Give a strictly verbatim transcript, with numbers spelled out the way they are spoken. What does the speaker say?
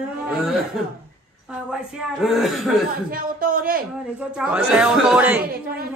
À, gọi xe đi. Gọi xe ô tô đi. Để cho cháu. Gọi xe ô tô đi.